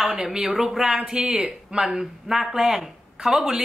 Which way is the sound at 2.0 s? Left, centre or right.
Centre.